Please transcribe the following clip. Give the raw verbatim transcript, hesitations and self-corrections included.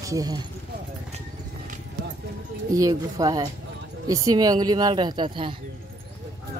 ये है, ये गुफा है, इसी में अंगुलीमाल रहता था।